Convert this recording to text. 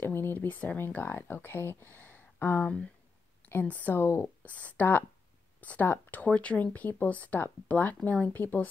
And we need to be serving God, okay? And so stop torturing people, stop blackmailing people.